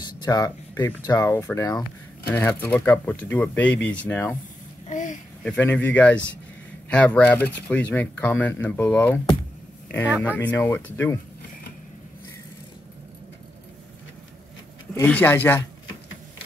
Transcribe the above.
Paper towel for now. And I have to look up what to do with babies now. If any of you guys have rabbits, please make a comment in the below and let me know what to do. Hey, Shasha.